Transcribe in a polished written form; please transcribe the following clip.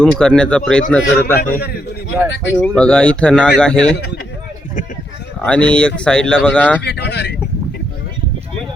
Zoom करण्याचा प्रयत्न करत आहे. बघा, इथं नाग आहे आणि एक साईडला बघा.